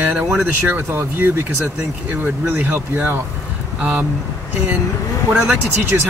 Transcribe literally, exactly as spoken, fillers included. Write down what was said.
And I wanted to share it with all of you because I think it would really help you out. Um, and what I'd like to teach you is